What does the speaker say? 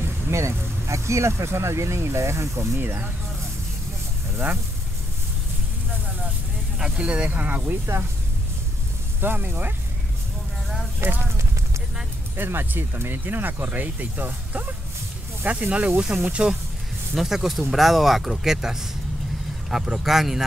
Miren, aquí las personas vienen y le dejan comida, ¿verdad? Aquí le dejan agüita. Todo, amigo, ¿eh? Es machito, miren, tiene una correíta y todo. Toma. Casi no le gusta mucho, no está acostumbrado a croquetas, a Procan ni nada.